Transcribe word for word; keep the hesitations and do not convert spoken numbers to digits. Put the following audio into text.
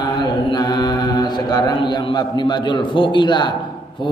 Nah, sekarang yang mabni majhul fu'ila.